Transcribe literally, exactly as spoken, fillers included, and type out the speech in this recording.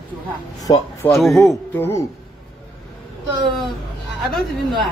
To her. For for the, To who? To who? So I don't even know.